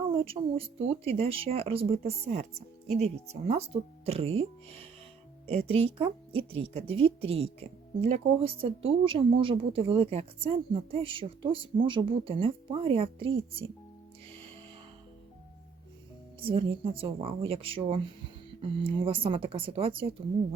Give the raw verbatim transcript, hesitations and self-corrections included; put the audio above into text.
Але чомусь тут іде ще розбите серце. І дивіться, у нас тут три, трійка і трійка, дві трійки. Для когось це дуже може бути великий акцент на те, що хтось може бути не в парі, а в трійці. Зверніть на це увагу, якщо у вас саме така ситуація, тому у